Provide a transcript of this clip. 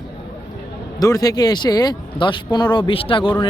দূর থেকে এসে 10, 15, 20টা গরু।